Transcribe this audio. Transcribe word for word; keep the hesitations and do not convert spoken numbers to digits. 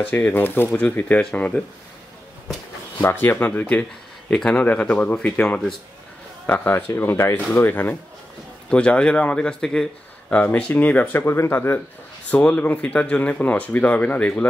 আছে, এর মধ্যেও প্রচুর ফিতে আছে আমাদের। বাকি আপনাদেরকে এখানেও দেখাতে পারবো, ফিতে আমাদের রাখা আছে এবং ডাইসগুলো এখানে। তো যারা যারা আমাদের কাছ থেকে মেশিন নিয়ে ব্যবসা করবেন তাদের সোল এবং ফিতার জন্য কোনো অসুবিধা হবে না, রেগুলার।